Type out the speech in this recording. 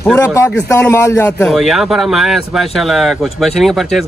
पूरा पाकिस्तान माल जाता है। तो यहाँ पर हम आए हैं स्पेशल कुछ मछलियाँ परचेज।